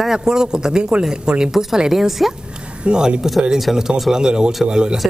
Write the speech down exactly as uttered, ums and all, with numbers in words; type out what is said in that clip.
¿Está de acuerdo con, también con, le, con el impuesto a la herencia? No, al impuesto a la herencia no estamos hablando de la bolsa de valores.